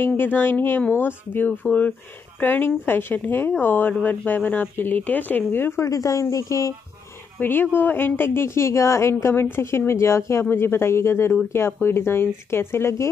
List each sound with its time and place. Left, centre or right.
0.0 s speech: left
5.9 s speech: left
7.3 s speech: left